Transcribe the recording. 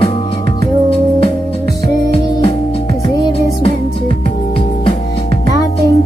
And you'll see, 'cause if it's meant to be, nothing.